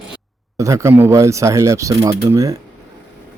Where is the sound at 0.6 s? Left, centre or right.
Centre.